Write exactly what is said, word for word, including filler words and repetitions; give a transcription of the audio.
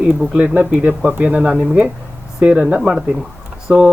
ಈ ಬುಕ್ಲೆಟ್ನ P D F ಕಾಪಿಯನ್ನು ನಾನು ನಿಮಗೆ ಶೇರನ್ನು ಮಾಡ್ತೀನಿ. ಸೊ.